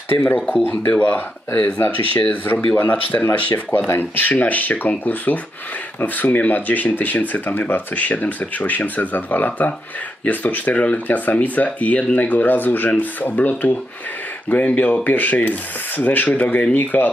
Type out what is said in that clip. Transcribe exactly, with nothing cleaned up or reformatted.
W tym roku była, znaczy się zrobiła na czternaście wkładań trzynaście konkursów. No w sumie ma dziesięć tysięcy, tam chyba coś siedemset czy osiemset za dwa lata. Jest to czteroletnia samica i jednego razu, żem z oblotu gołębie o pierwszej zeszły do gołębnika, a